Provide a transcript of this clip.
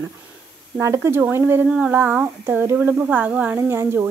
നടുക്ക് ജോയിൻ വരുന്നുള്ള ആ തേരുവിളുമ്പ് ഭാഗമാണ് ഞാൻ ജോയിൻ.